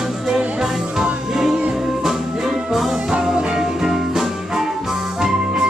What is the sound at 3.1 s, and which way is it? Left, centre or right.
Music, right.